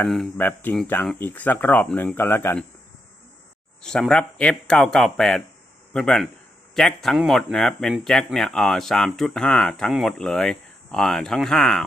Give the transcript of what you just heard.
แบบจริงจังอีกสักรอบหนึ่งก็แล้วกัน สำหรับ F998 เพื่อนๆ แจ็คทั้งหมดนะครับเป็นแจ็คเนี่ย3.5 ทั้งหมดเลย ทั้ง 5